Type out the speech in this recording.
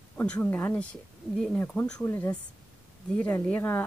Und schon gar nicht wie in der Grundschule, dass jeder Lehrer